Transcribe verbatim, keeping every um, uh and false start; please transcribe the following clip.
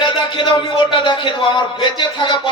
দেখিয়ে দাও, আমি ওটা দেখিয়ে দেবো, আমার বেঁচে থাকা।